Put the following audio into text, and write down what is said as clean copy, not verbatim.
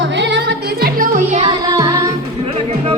వేల పత్తి చెట్లు ఉయ్యాల. కింద.